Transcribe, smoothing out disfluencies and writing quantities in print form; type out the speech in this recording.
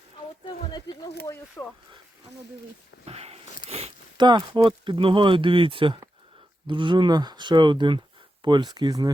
А оце в мене під ногою що? Ану дивись. Та, от під ногою дивіться. Дружина ще один польський знайшла.